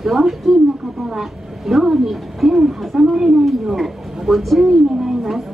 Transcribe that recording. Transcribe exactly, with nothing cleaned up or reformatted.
ドア付近の方はドアに手を挟まれないようご注意願います。